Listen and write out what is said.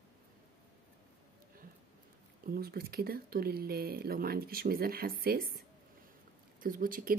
ونظبط كده طول، لو ما عندكيش ميزان حساس تظبطي كده.